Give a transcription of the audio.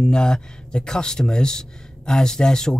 The customers as they're sort of